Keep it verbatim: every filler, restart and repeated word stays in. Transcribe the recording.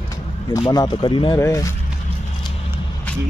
ये मना तो कर ही नहीं रहे।